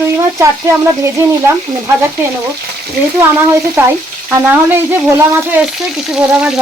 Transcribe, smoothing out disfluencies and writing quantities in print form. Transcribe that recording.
রুই মাছ চারটে আমরা ভেজে নিলাম, মানে ভাজা খেয়ে নেবো, যেহেতু আনা হয়েছে তাই। আর না হলে এই যে ভোলা মাছও এসছে, কিছু ভোলা মাছ।